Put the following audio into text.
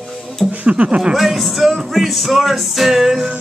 A waste of resources.